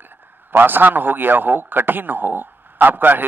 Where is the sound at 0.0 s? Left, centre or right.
Right.